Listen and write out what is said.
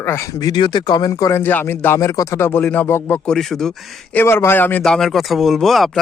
ভিডিওতে কমেন্ট করেন যে আমি দামের কথাটা বলি না, বক বক করি শুধু। এবার ভাই আমি দামের কথা বলবো।